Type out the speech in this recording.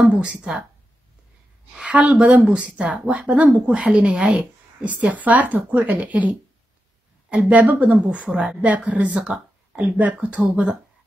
Buu sitaa, xal badan buu sitaa, wax badan buu ku xalinayaaye. Istikfaarta ku celceli, albaabo badan buu furaa: albaabka risiqa, albaabka towbada.